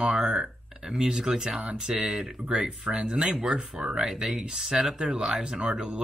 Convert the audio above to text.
Musically talented, great friends, and they work for it, right? They set up their lives in order to